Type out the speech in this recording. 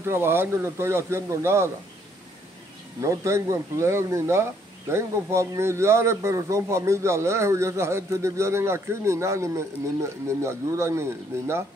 Trabajando y no estoy haciendo nada. No tengo empleo ni nada. Tengo familiares, pero son familias lejos y esa gente ni vienen aquí ni nada, ni me ayudan ni nada.